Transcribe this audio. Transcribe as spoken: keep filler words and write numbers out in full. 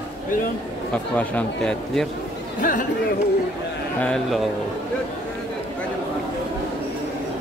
Баклажан пять лир. Hello.